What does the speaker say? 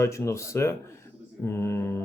На все.